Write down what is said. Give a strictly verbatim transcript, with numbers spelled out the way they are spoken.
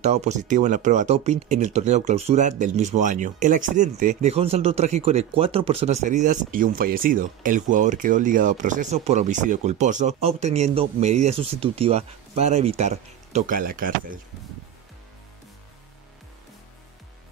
Positivo en la prueba doping en el torneo clausura del mismo año. El accidente dejó un saldo trágico de cuatro personas heridas y un fallecido. El jugador quedó ligado a proceso por homicidio culposo, obteniendo medida sustitutiva para evitar tocar la cárcel.